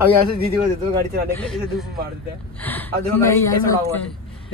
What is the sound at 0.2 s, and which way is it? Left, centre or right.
Speech, right.